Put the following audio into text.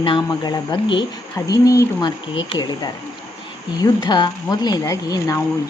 ಪರಿಣಾಮಗಳ ಬಗ್ಗೆ 15 ಮಾರ್ಕಿಗೆ ಕೇಳಿದ್ದಾರೆ. ಯುದ್ಧ, ಮೊದಲನೇದಾಗಿ ನಾವು.